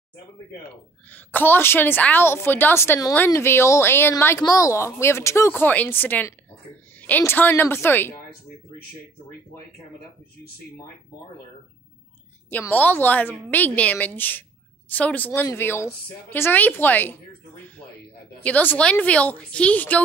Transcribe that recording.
Caution is out for Dustin Linville and Mike Marlar. We have a two-car incident in turn number 3. Guys, we appreciate the replay coming up as you see Mike Marlar. Yeah, Marlar has big damage. So does Linville. Here's a replay. Here's the replay. Yeah, those Linville, he goes.